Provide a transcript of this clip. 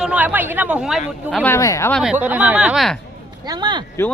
ตัวน้อยมาอีกนะ บ่หอยบุด เอามาแม่ เอามาแม่ ตัวน้อยๆ เอามา ยังมา จูง